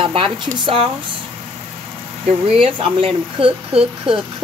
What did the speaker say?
Barbecue sauce. The ribs, I'm going to let them cook, cook, cook,